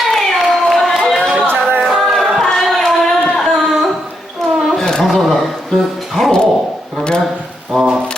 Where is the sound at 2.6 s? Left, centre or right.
Centre.